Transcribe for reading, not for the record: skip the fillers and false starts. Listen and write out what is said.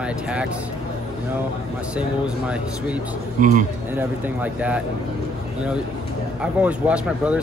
My attacks, you know, my singles, my sweeps, and everything like that. And, you know, I've always watched my brothers.